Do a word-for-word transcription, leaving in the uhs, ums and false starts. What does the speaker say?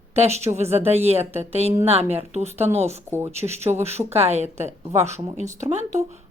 Те, що ви задаєте, той намір, ту установку, чи що ви шукаєте вашому інструменту,